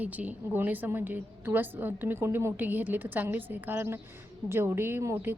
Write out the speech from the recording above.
घ्यायची. गोणीचं म्हणजे तुळस तुम्ही कोंडी मोठी घेतली तर चांगलीच आहे, कारण जेवढी मोठी.